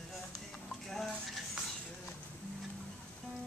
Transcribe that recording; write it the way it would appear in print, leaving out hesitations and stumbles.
I think I should.